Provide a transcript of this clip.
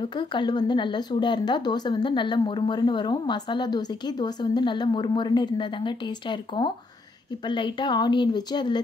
கல் வந்து நல்லா சூடாக இருந்தால் தோசை வந்து நல்லா மொறுமொறுன்னு வரும். மசாலா தோசைக்கு தோசை வந்து நல்லா மொறுமொறுன்னு இருந்தால் தாங்க டேஸ்ட்டாக இருக்கும். இப்போ லைட்டாக ஆனியன் வச்சு அதில்